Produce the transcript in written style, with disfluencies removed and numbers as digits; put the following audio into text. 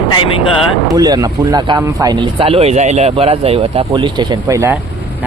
Timing. मुलेरना पुन्हा काम finally चालू होई जायला बराच जाई होता पोलीस स्टेशन पहिला.